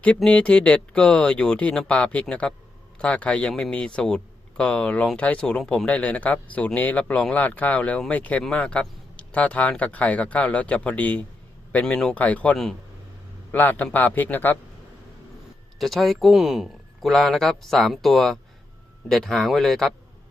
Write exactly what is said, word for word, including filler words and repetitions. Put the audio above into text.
คลิปนี้ที่เด็ดก็อยู่ที่น้ำปลาพริกนะครับ ถ้าใครยังไม่มีสูตรก็ลองใช้สูตรของผมได้เลยนะครับ สูตรนี้รับรองราดข้าวแล้วไม่เค็มมากครับ ถ้าทานกับไข่กับข้าวแล้วจะพอดี เป็นเมนูไข่ข้น ราดน้ำปลาพริกนะครับ จะใช้กุ้งกุลานะครับสามตัว เด็ดหางไว้เลยครับ